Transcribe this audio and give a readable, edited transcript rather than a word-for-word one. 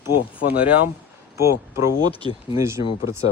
По фонарям, по проводці нижньому прицепу.